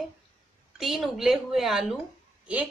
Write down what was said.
3 उबले हुए आलू, 1